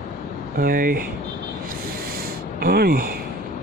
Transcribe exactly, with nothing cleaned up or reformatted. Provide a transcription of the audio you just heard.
Ay. Ay.